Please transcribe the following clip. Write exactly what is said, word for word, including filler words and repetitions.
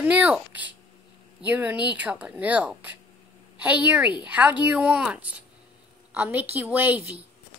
Milk. You don't need chocolate milk. Hey Yuri, how do you want? A Mickey Wavy.